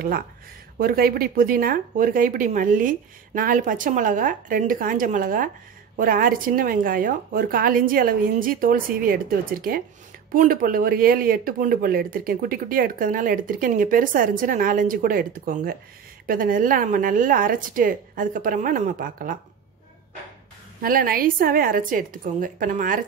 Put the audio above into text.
ஒரு கைப்பிடி புதினா, ஒரு கைப்பிடி மல்லி, 4 பச்சை மிளகா, 2 காஞ்ச மிளகா, ஒரு 6 சின்ன வெங்காயம், ஒரு 1/4 இஞ்சி அளவு இஞ்சி தோல் சீவி எடுத்து வச்சுருக்கேன். பூண்டு பல் ஒரு 7-8 பூண்டு பல் எடுத்திருக்கேன். குட்டி குட்டியாக எடுக்கிறதுனால எடுத்திருக்கேன். நீங்கள் பெருசாக இருந்துச்சுன்னா 4-5 கூட எடுத்துக்கோங்க. இப்போ இதை நல்லா நம்ம நல்லா அரைச்சிட்டு அதுக்கப்புறமா நம்ம பார்க்கலாம். நல்லா நைஸாகவே அரைச்சி எடுத்துக்கோங்க. இப்போ நம்ம அரைச்சி